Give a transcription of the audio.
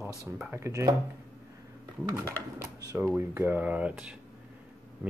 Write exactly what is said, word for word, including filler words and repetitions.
Awesome packaging. Ooh, so we've got